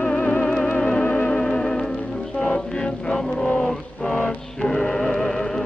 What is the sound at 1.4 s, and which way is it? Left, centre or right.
Music, centre.